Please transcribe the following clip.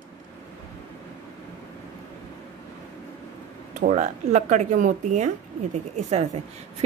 थोड़ा लकड़ के मोती हैं, ये देखिए इस तरह से।